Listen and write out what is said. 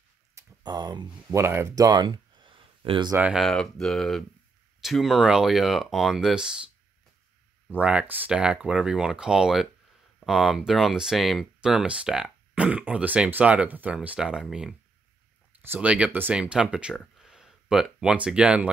What I have done is I have the two Morelia on this rack, stack, whatever you want to call it. They're on the same thermostat, or the same side of the thermostat, I mean. So they get the same temperature. But once again,